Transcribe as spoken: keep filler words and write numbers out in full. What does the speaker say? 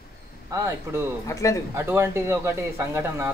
ఆ, ఇప్పుడు అట్లెందుకు? అటువంటిది ఒకటి సంఘటన.